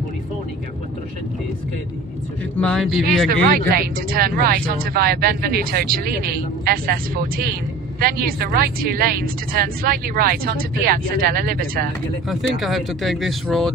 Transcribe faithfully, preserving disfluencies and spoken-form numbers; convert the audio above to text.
Polifonica quattrocentesca e di inizio It might be via Use the right Gega. lane to turn right onto Via Benvenuto Cellini, S S fourteen, then use the right two lanes to turn slightly right onto Piazza della Libertà. I think I have to take this road.